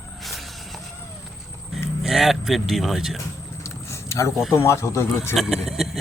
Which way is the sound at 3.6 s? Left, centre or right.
Left.